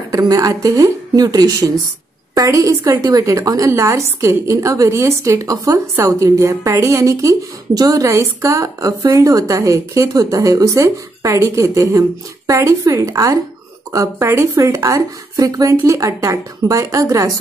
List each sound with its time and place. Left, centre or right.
0.1 s speech: right
2.3 s a woman's voice: right
13.9 s a woman's voice: right